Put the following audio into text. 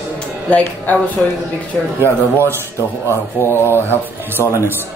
Like, I will show you the picture. Yeah, the watch for have His Holiness.